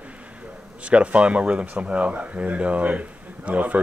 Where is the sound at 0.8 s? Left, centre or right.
Right.